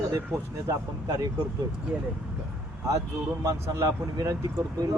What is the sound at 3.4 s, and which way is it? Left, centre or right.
Speech, right.